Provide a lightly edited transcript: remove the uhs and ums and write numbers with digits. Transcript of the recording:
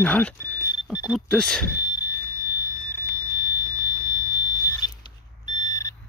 Ein gutes.